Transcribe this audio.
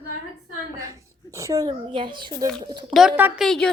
Hadi sen de. Şöyle gel şurada 4 dakikayı.